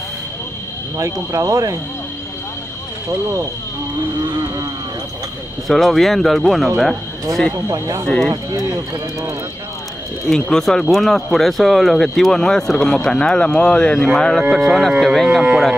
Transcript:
No hay compradores. Solo viendo algunos, ¿verdad? Solo acompañándolos aquí, digo, pero no. Incluso algunos, por eso el objetivo nuestro como canal, a modo de animar a las personas que vengan por acá.